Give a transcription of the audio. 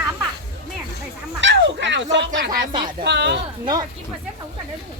3 บาท แม่น่ะได้ 3 บาท เอ้า ข้าว 2 บาท 50 พอ เนาะ กินเปอร์เซ็นต์ของกันได้ลูก